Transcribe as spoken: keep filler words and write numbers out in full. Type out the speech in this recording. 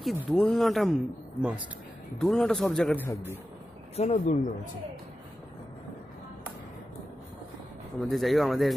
কি দোলনাটা মাস্ট, দোলনাটা সব জায়গাতে থাকবে। কেন দোলনা আছে আমাদের? যাই হোক, আমাদের।